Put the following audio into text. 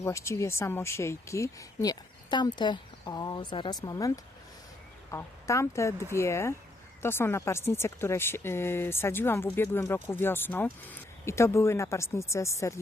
Właściwie samosiejki. Nie, tamte, o, zaraz moment. O, tamte dwie to są naparstnice, które sadziłam w ubiegłym roku wiosną i to były naparstnice z serii